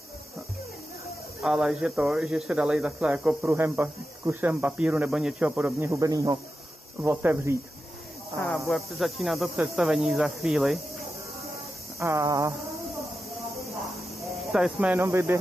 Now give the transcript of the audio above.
Ale že se dali takhle jako pruhem, kusem papíru nebo něčeho podobně hubenýho otevřít. A bude začínat to představení za chvíli. A tady jsme jenom vyběhli.